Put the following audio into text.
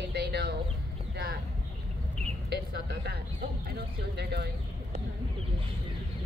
They know that it's not that bad. Oh, I don't see where they're going.